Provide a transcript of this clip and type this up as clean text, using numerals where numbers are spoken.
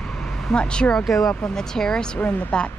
I'm not sure I'll go up on the terrace or in the back.